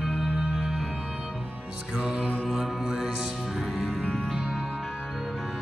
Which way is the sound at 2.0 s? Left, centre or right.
Centre.